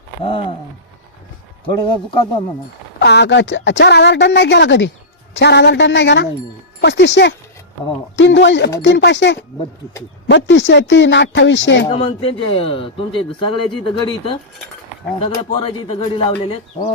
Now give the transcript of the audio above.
हा, थोडंसं दुखात म्हणा. 4000 टन नाही केला कधी? 4000 टन नाही केला? नाही. 3500. हो. तीन दोन तीन 500. 3200. 3200, तीन 2800. तर मग त्यांचे तुमचे इथं सगळ्याची इथं गडी, इथं सगळ्या पोराची इथं गडी लावलेले आहेत. हो.